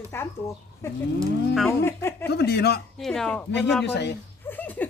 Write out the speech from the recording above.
สามตัว เอา ตัวมันดีเนาะ นี่เรา แม่เฮียนอยู่ไส